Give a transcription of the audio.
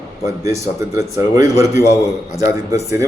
पण देश स्वातंत्र्य चळवळीत भरती व्हावं, आझाद हिंद सेने.